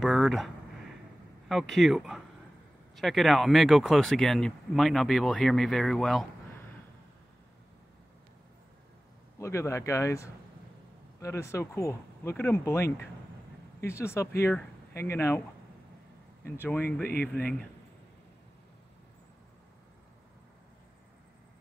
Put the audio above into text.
Bird. How cute. Check it out. I'm gonna go close again. You might not be able to hear me very well. Look at that, guys. That is so cool. Look at him blink. He's just up here hanging out, enjoying the evening.